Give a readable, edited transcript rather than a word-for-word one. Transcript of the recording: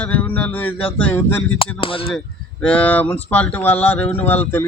రెవెన్యూలు ఇదంతా ఎవరు తొలగించారు మరి? మున్సిపాలిటీ వాళ్ళ, రెవెన్యూ వాళ్ళ.